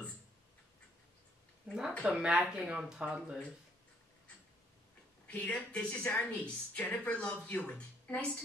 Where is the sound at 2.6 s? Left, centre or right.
Centre.